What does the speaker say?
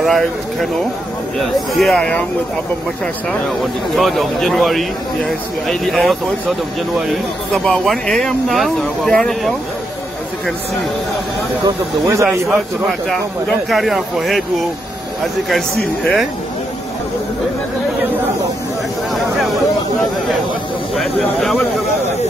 Arrived Kano. Yes. Here I am with Abba Matasa. Yeah, on the 3rd of January. Yes. Early hours of the 3rd of January. It's about 1 a.m. now. Yes, about 1 a.m. As you can see. Because of the weather, you have to rush and come We don't carry on for head, oh, as you can see, eh?